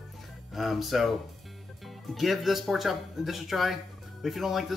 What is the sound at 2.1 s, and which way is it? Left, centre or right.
Speech, centre.